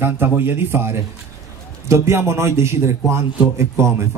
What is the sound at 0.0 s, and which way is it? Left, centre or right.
A man's voice, right.